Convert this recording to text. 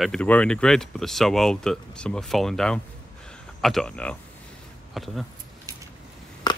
Maybe they were in a grid, but they're so old that some have fallen down. I don't know. I don't know.